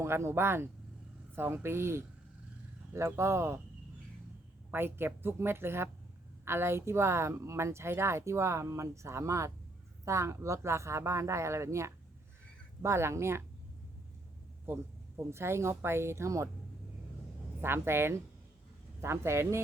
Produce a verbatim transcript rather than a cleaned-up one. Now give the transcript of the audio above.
รงการหมู่บ้าน สองปี แล้วก็ ไปเก็บทุกเม็ดเลยครับ อะไรที่ว่ามันใช้ได้ที่ว่ามันสามารถสร้างลดราคาบ้านได้อะไรแบบเนี้ย บ้านหลังเนี้ย ผมผมใช้งบไปทั้งหมด สามแสน สามแสนนี่